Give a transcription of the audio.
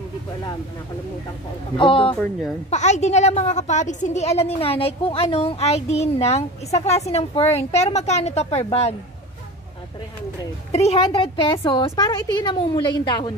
Hindi ko alam. Nakalimutan ko ang Oh. Magandang fern yan. Pa-ID na lang mga kapabiks, hindi alam ni nanay kung anong ID ng isang klase ng fern. Pero magkano to per bag? 300. 300 pesos. Parang ito yung namumula yung dahon.